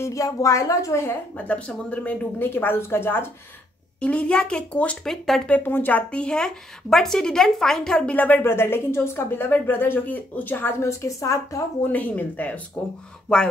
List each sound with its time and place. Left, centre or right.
0.0 s a woman's voice: left
1.7 s speech: left
2.3 s a woman's voice: left
4.0 s speech: left
5.0 s a woman's voice: centre
5.6 s a woman's voice: left
5.9 s a woman's voice: left
8.1 s speech: left
8.4 s a woman's voice: left
10.8 s a woman's voice: left
11.8 s speech: left
12.8 s speech: left